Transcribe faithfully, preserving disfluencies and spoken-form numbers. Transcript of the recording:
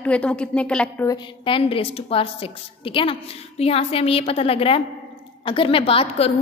हुए तो वो कितने कलेक्ट हुए, ten raise to power six, ठीक है ना। तो यहाँ से हमें ये पता लग रहा है, अगर मैं बात करूँ।